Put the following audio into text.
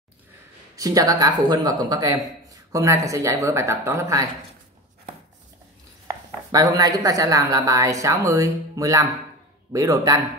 Xin chào tất cả phụ huynh và cùng các em. Hôm nay thầy sẽ giải với bài tập toán lớp 2. Bài hôm nay chúng ta sẽ làm là bài 60 15 biểu đồ tranh.